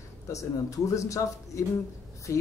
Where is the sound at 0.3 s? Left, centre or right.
Left.